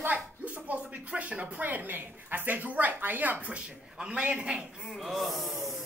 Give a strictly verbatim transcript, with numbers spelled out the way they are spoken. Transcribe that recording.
Like, you supposed to be Christian, a praying man. I said, you're right, I am Christian. I'm laying hands. Oh.